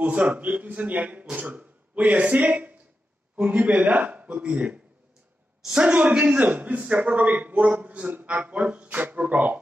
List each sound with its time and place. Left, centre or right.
0.0 s a man's voice: right
5.9 s a man's voice: right